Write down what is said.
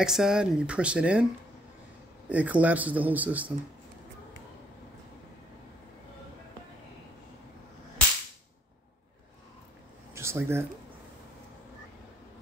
Side and you press it in, it collapses the whole system. Just like that.